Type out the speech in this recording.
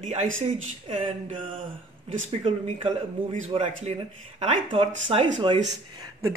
The Ice Age and Despicable Me movies were actually in it. And I thought size-wise, the